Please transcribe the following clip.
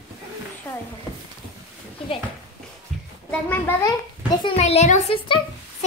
Show you him. He's right there. That's my brother. This is my little sister.